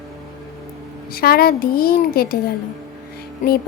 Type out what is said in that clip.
সারা দিন কেটে গেল।